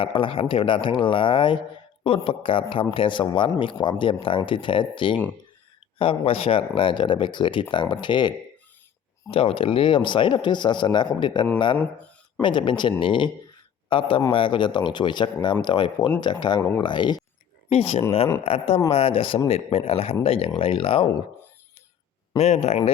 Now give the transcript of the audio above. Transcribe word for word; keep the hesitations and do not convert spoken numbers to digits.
อรหันต์เทวดาทั้งหลายล้วนประกาศธรรมแทนสวรรค์มีความเทียมทางที่แท้จริง หากว่าชาติหน้าจะได้ไปเกิดที่ต่างประเทศ เจ้าจะเลื่อมใสนับถือศาสนาของประเทศนั้นๆแม้จะเป็นเช่นนี้ อาตมาก็จะต้องช่วยชักนำเจ้าให้พ้นจากทางหลงไหล มิฉะนั้นอาตมาจะสำเร็จเป็นอรหันต์ได้อย่างไรเล่า แม้ทางเดิน